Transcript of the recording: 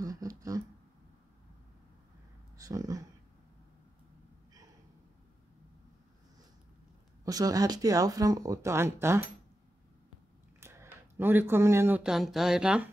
Þetta. Svona. Og svo held ég áfram út á enda. Nú er ég komin hérna út á enda eiginlega.